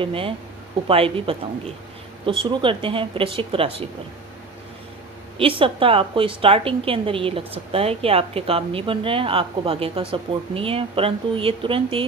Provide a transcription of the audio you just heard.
मैं उपाय भी बताऊंगी। तो शुरू करते हैं वृश्चिक राशि पर। इस सप्ताह आपको स्टार्टिंग के अंदर ये लग सकता है कि आपके काम नहीं बन रहे हैं, आपको भाग्य का सपोर्ट नहीं है, परंतु ये तुरंत ही।